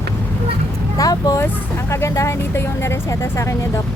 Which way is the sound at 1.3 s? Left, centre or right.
Left.